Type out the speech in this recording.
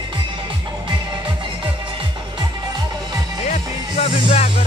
ଏ ପିଣ୍ଟୁଆ ଫିଣ୍ଟୁଆ ଆଗରେ।